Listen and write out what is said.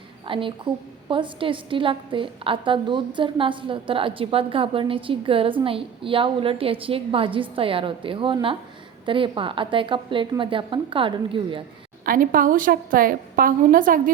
आणि खूपच टेस्टी लागते. आता दूध जर नसलं तर अजिबात घाबरण्याची गरज नाही, या उलट याची एक भाजीच तयार होते, हो ना. तर हे पहा, आता एका प्लेटमध्ये आपण काढून घेऊयात आणि पाहू शकताय, पाहूनच अगदी.